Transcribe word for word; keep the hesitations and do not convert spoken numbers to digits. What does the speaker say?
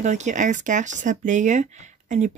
Dat ik hier ergens kaartjes heb liggen. En die